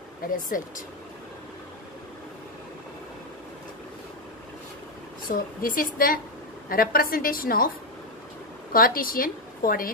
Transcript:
Result. So this is the representation of Cartesian coordinate.